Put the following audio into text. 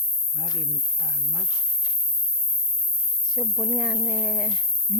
หาริมทางนะ ชมผลงานแน่